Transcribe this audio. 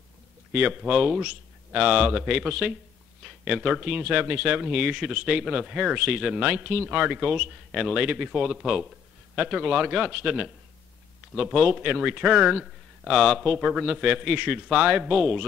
He opposed the papacy. In 1377, he issued a statement of heresies in 19 articles and laid it before the Pope. That took a lot of guts, didn't it? The Pope, in return, Pope Urban V, issued 5 bulls.